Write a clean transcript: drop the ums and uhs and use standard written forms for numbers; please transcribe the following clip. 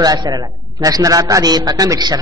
రాశారు. అలా రాసిన తర్వాత అది పక్కన పెట్టేశారు.